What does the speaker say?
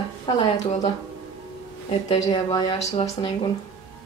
Välejä tuolta, ettei siihen vaan jää sellaista niin kuin.